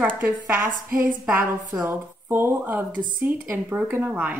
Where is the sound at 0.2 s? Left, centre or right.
Right.